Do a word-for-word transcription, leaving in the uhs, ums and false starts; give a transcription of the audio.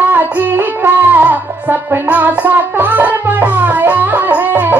जी का सपना साकार बनाया है।